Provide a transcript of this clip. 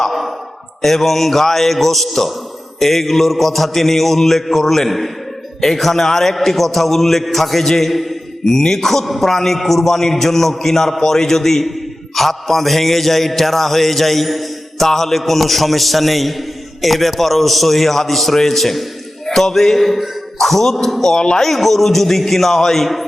এবং গায়ে গোস্ত, এইগুলোর কথা তিনি উল্লেখ করলেন। এখানে আর একটি কথা উল্লেখ থাকে যে নিখুঁত প্রাণী কুরবানির জন্য কেনার পরে যদি হাত পা ভেঙে যায়, টেরা হয়ে যায়, তাহলে কোনো সমস্যা নেই, এ ব্যাপারেও সহি হাদিস রয়েছে। তবে খুদ অলাই গরু যদি কিনা হয়।